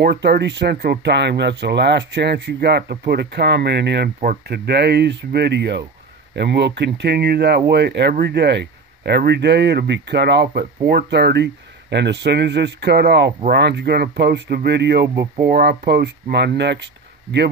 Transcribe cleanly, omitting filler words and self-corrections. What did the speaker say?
4:30 Central Time. That's the last chance you got to put a comment in for today's video. And we'll continue that way every day. Every day it'll be cut off at 4:30. And as soon as it's cut off, Ron's going to post a video before I post my next giveaway.